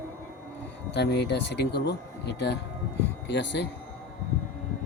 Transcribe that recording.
তাই আমি এটা সেটিং করব, এটা ঠিক আছে।